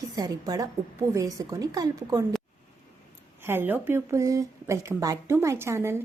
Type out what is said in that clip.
సరిపడా ఉప్పు వేసుకొని కలుపుకోండి. Hello people, welcome back to my channel.